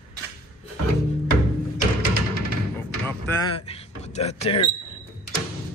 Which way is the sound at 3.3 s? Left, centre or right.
Centre.